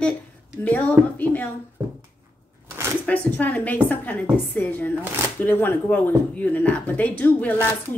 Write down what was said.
Male or female. This person trying to make some kind of decision. Do they want to grow with you or not? But they do realize who